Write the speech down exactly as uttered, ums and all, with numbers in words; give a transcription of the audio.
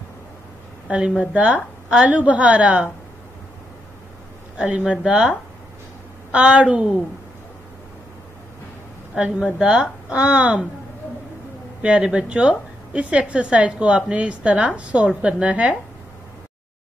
अलिफ मद्दा आलू बहारा, अलिफ मद्दा आड़ू, अलिफ मद्दा आम। प्यारे बच्चों, इस एक्सरसाइज को आपने इस तरह सॉल्व करना है।